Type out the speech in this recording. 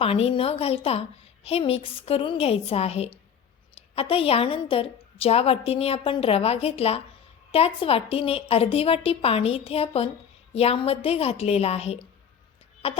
पाणी न घालता हे मिक्स करून घ्यायचं आहे. आता यानंतर ज्या वाटीने आपण रवा घेतला त्याच वाटीने अर्धी वाटी पाणी इथे आपण यामध्ये घातलेलं आहे. आता.